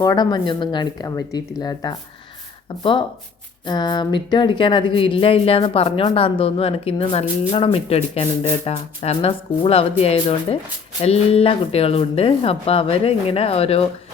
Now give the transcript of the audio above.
കോടമഞ്ഞൊന്നും കാണിക്കാൻ പറ്റിയിട്ടില്ല കേട്ടാ. അപ്പോൾ മിറ്റം അടിക്കാൻ അധികം ഇല്ല ഇല്ല എന്ന് പറഞ്ഞുകൊണ്ടാന്ന് തോന്നുന്നു എനിക്ക് ഇന്ന് നല്ലോണം മിറ്റം അടിക്കാനുണ്ട് കേട്ടാ. കാരണം സ്കൂൾ അവധി ആയതുകൊണ്ട് എല്ലാ കുട്ടികളും ഉണ്ട്. അപ്പോൾ അവർ ഇങ്ങനെ ഓരോ